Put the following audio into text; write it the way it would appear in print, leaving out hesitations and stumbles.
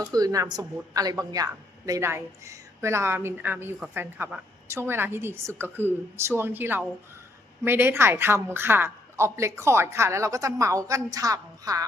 ก็คือนามสมมุติอะไรบางอย่างใด ๆ เวลามินอามาอยู่กับแฟนคลับอะช่วงเวลาที่ดีที่สุดก็คือช่วงที่เรา ไม่ได้ถ่ายทำค่ะ off record ค่ะ แล้วเราก็จะเมาส์กันฉ่ำค่ะ